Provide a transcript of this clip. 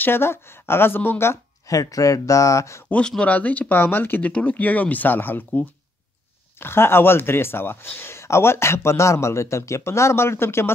شی ده؟ هغه زمونږ heart rate ده. اوس نو راځئ چې په عمل کې د ټولو کې یو یو مثال حل کو. ښه، اول 300، اول په normal rhythm کې.